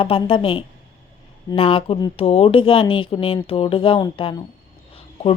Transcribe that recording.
బంధమే. నాకు తోడుగా నీకు నేను తోడుగా ఉంటాను.